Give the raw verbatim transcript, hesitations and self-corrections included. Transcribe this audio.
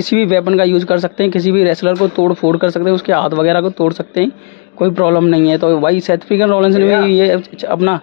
किसी भी वेपन का यूज़ कर सकते हैं, किसी भी रेसलर को तोड़ फोड़ कर सकते हैं, उसके हाथ वगैरह को तोड़ सकते हैं, कोई प्रॉब्लम नहीं है। तो भाई सेथ फ्रीकन रॉलिंस ने भी ये अपना।